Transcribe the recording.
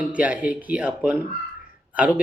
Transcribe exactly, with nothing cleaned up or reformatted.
विनंती आहे की आपण आरोग्य.